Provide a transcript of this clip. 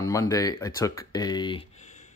On Monday, I took a